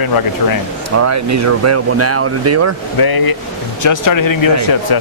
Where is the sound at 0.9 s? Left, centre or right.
Right.